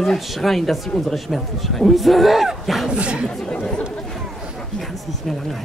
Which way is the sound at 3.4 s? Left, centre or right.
Centre.